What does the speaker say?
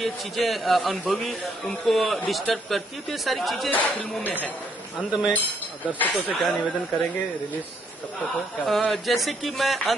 ये चीजें अनुभवी उनको डिस्टर्ब करती है, तो ये सारी चीजें फिल्मों में है। अंत में दर्शकों से क्या निवेदन करेंगे, रिलीज कब तक है, क्या? जैसे कि मैं।